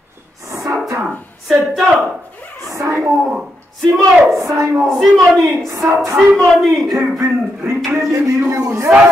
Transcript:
Satan, Satan, Simon, Simon, Simon, Simoni, Satan, Simoni, have been reclaiming you.